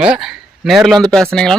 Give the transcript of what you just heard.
நேரில் வந்து பேசுனீங்களா.